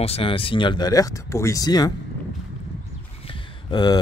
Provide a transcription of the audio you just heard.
C'est un signal d'alerte pour ici, hein.